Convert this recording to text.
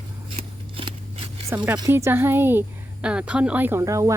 สำหรับที่จะให้ ท่อนอ้อยของเรา